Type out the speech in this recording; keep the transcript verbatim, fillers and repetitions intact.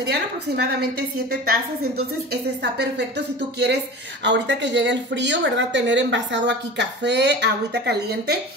Serían aproximadamente siete tazas, entonces este está perfecto si tú quieres, ahorita que llegue el frío, ¿verdad? Tener envasado aquí café, agüita caliente.